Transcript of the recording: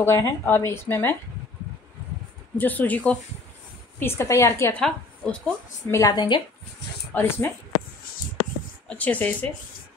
हो गए हैं। अब इसमें मैं जो सूजी को पीस कर तैयार किया था उसको मिला देंगे और इसमें अच्छे से इसे।